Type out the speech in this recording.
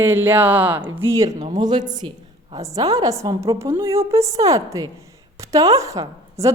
Теля, вірно, молодці. А зараз вам пропоную описати птаха за